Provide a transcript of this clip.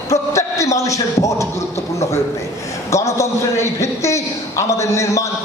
প্রত্যেকটি মানুষের ভোট গুরুত্বপূর্ণ হয়ে উঠবে। গণতন্ত্রের এই ভিত্তি আমাদের নির্মাণ।